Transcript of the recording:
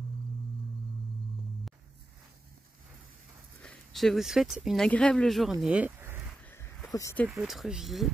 Je vous souhaite une agréable journée. Profitez de votre vie.